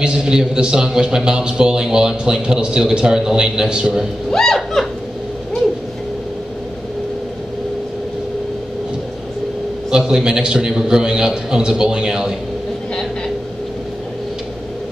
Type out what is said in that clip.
Music video for the song, which my mom's bowling while I'm playing pedal steel guitar in the lane next to her. Luckily, my next door neighbor growing up owns a bowling alley.